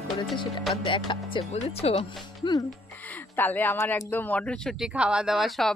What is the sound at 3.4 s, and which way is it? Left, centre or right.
Speech, centre.